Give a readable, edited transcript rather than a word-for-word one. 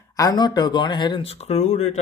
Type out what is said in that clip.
I've not gone ahead and screwed it.